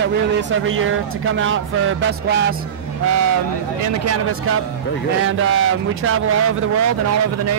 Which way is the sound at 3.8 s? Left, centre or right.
Right.